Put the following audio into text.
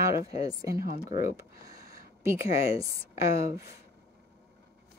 Out of his in-home group because of